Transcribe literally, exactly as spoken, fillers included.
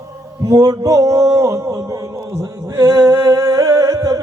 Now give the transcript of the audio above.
મોટો તબેલો છે. તે.